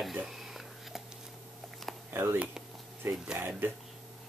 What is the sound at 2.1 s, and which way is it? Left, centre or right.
Speech, right.